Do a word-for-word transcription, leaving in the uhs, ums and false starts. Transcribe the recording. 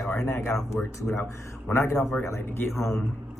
And I got off work too. And I, when I get off work, I like to get home.